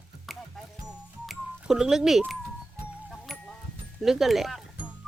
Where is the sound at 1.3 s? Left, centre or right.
Centre.